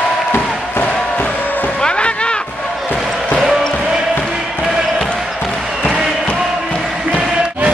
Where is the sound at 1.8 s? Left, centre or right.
Left.